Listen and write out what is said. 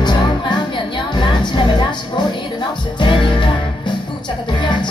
정말 몇 년만 지나면 다시 볼 일은 없을 테니까. 부자가 돼야지.